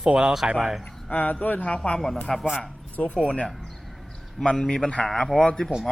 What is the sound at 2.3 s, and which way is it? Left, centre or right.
Speech, centre.